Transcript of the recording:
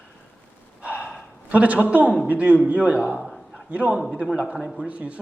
도대체 어떤 믿음이어야 이런 믿음을 나타내 보일 수 있을